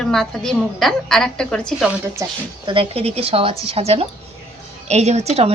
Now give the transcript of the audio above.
মাথা দিয়ে মুগ ডাল, আর একটা করেছি টমেটোর চাটনি। তো দেখো এদিকে সব আছে সাজানো। এই যে হচ্ছে টমেটো।